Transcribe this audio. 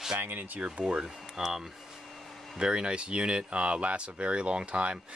banging into your board. Very nice unit, lasts a very long time.